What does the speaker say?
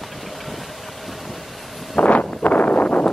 (no speech)